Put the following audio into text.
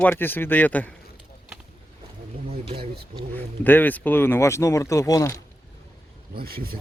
Вартість віддаєте? Я думаю, 9,5. 9,5. Ваш номер телефона? 060.